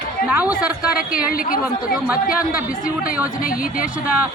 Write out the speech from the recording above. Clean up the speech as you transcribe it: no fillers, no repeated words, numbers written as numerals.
ನಾವು ಸರ್ಕಾರಕ್ಕೆ ಹೇಳಲಿಕ್ಕಿರುವಂಥದ್ದು, ಮಧ್ಯಾಹ್ನದ ಬಿಸಿ ಊಟ ಯೋಜನೆ ಈ ದೇಶದ.